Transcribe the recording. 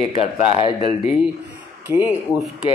करता है जल्दी कि उसके।